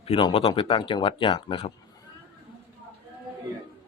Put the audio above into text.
พี่น้องบ่ต้องไปต่างจังหวัดยากนะครับ